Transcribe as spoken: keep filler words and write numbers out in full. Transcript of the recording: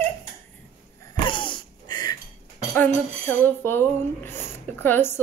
On the telephone across.